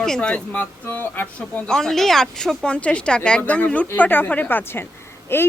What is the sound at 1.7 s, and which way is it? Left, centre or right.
A woman's voice, centre.